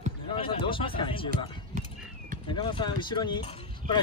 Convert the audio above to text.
中村さんどうしますかね、中盤。中村さん後ろに。